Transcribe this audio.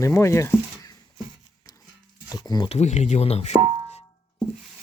Немає. В такому от вигляді вона.